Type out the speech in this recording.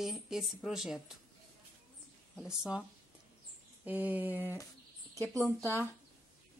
Esse projeto. Olha só, quer plantar.